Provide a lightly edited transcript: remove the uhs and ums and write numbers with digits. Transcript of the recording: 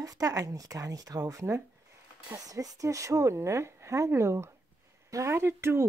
Dürft da eigentlich gar nicht drauf, ne? Das wisst ihr schon, ne? Hallo. Gerade du.